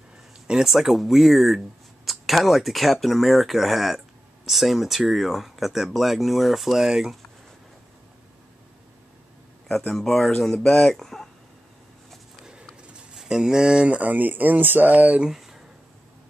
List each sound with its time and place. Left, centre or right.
0.5 s speech: centre
9.7 s speech: centre
12.8 s pigeon: centre
13.2 s speech: centre
13.9 s speech: right
15.2 s a sound: centre